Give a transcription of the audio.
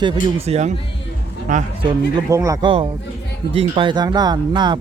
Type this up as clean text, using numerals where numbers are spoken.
ช่วยพยุงเสียง นะส่วนลำโพงหลักก็ ยิงไปทางด้านหน้า